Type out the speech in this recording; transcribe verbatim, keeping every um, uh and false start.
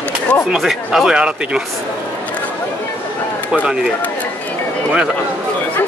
すいません、後で洗っていきます。こういう感じで。ごめんなさい。